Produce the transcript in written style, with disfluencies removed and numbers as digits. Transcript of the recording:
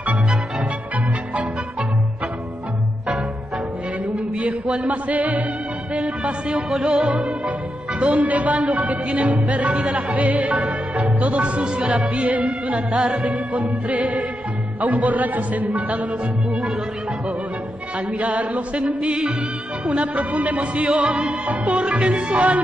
En un viejo almacén del Paseo Colón, donde van los que tienen perdida la fe, todo sucio harapiento, una tarde encontré a un borracho sentado en oscuro rincón. Al mirarlo sentí una profunda emoción, porque en su alma